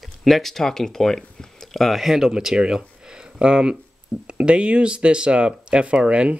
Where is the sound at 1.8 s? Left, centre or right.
Centre.